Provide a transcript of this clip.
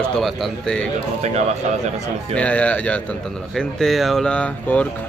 Esto bastante. No tenga bajadas de resolución. Mira, ya está entrando la gente. Hola, Cork.